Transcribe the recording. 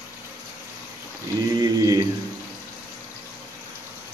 E.